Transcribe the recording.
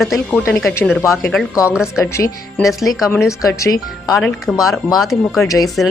கூட்டணி கட்சி நிர்வாகிகள், காங்கிரஸ் கட்சி நெஸ்லி, கம்யூனிஸ்ட் கட்சி அனில்குமார், மதிமுக ஜெயசீலன்.